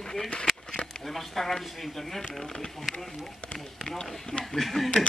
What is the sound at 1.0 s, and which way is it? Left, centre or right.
Speech, centre.